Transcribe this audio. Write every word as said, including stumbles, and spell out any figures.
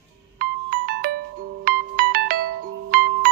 (no speech)